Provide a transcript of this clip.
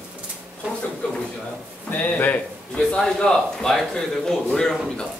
초록색 옷가 보이시나요? 네. 네. 이게 싸이가 마이크에 대고 노래를 합니다.